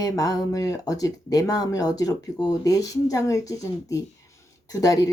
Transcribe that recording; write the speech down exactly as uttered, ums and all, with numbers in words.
마음을 어지, 내 마음을 어지럽히고 내 심장을 찢은 뒤 두 다리를.